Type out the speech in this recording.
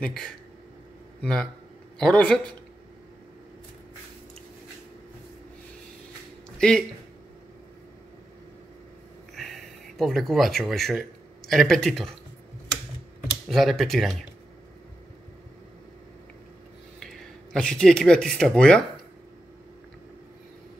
На орозот. И повлекувач, овој што е репетитор за репетирање. Значи, тие ќе бидат иста боја.